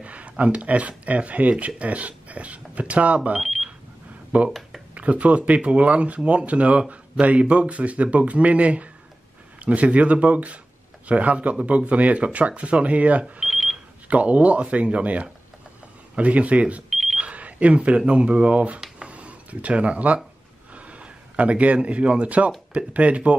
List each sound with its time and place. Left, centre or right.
0.0 s speech: right
3.3 s alarm clock: centre
4.5 s speech: centre
4.9 s speech: right
13.2 s a sound: centre
14.0 s speech: right
16.9 s alarm clock: centre
17.2 s speech: right
19.0 s a sound: right
22.1 s speech: right